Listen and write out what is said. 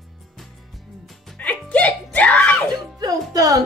I can't do it! Shoot your thumb.